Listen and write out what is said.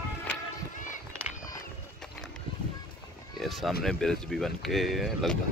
ये सामने ब्रिज भी बन के लगभग।